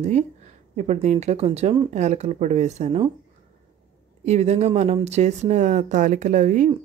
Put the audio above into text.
ఇప్పుడు దీంట్లో కొంచెం యాలకుల పొడి వేసాను. ఈ విధంగా మనం చేసిన తాలికలు అవి.